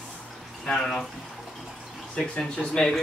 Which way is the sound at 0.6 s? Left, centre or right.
Centre.